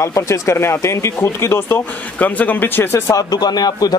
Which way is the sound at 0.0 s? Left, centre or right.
Left.